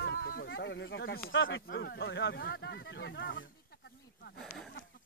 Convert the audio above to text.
Sada ne znam kako se sad.